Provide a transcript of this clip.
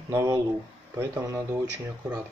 на валу. Поэтому надо очень аккуратно.